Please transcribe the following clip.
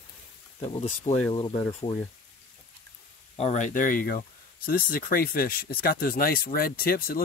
That will display a little better for you. All right, there you go. So this is a crayfish. It's got those nice red tips. It